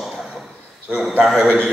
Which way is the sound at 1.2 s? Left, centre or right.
Centre.